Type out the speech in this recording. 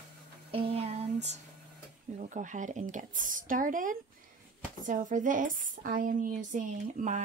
And we will go ahead and get started. So for this, I am using my